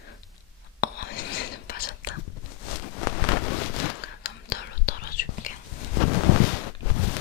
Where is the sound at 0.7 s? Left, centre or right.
Left.